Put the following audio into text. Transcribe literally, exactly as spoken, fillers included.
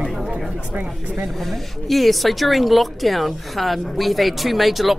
Can you expand, expand upon that? Yeah, so during lockdown, um, we have had two major lockdowns.